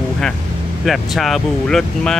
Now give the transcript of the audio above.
ฮะแลบชาบูเลิศมา